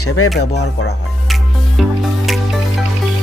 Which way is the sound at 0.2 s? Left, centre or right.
Left.